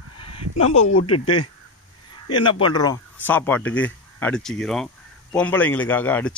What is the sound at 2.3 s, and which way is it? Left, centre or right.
Speech, centre.